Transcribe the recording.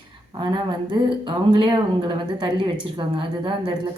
ஆனால் வந்து அவங்களே அவங்கள வந்து தள்ளி வச்சுருக்காங்க. அதுதான் அந்த இடத்துல.